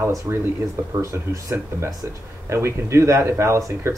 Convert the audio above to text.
Alice really is the person who sent the message. And we can do that if Alice encrypts.